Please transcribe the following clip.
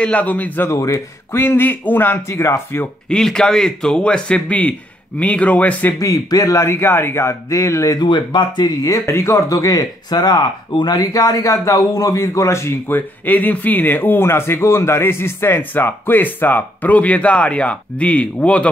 Dell'atomizzatore, quindi un antigraffio. Il cavetto USB micro USB per la ricarica delle due batterie. Ricordo che sarà una ricarica da 1,5 ed infine una seconda resistenza, questa proprietaria di Water.